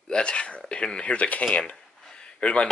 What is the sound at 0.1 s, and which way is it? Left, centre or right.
Speech, left.